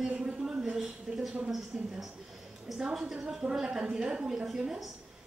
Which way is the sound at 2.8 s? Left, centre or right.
Centre.